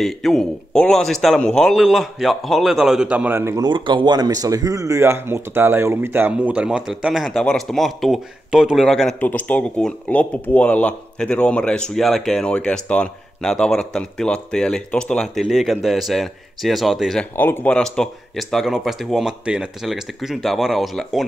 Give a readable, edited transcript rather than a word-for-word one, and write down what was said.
Juu, ollaan siis täällä mun hallilla, ja hallilta löytyy tämmönen niinku nurkkahuone, missä oli hyllyjä, mutta täällä ei ollut mitään muuta, niin mä ajattelin, että tännehän tää varasto mahtuu. Toi tuli rakennettua tuossa toukokuun loppupuolella, heti Rooman reissun jälkeen oikeastaan. Nämä tavarat tänne tilattiin, eli tosta lähdettiin liikenteeseen, siihen saatiin se alkuvarasto, ja sitten aika nopeasti huomattiin, että selkeästi kysyntää varaosille on.